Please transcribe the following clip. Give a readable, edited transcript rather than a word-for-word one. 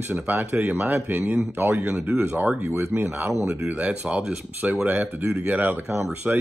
And if I tell you my opinion, all you're going to do is argue with me, and I don't want to do that, so I'll just say what I have to do to get out of the conversation.